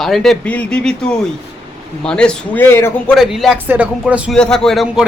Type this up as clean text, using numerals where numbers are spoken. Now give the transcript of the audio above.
কারেন্টের বিল দিবি তুই, মানে শুয়ে এরকম করে রিল্যাক্স এরকম করে শুয়ে থাকো এরকম করে।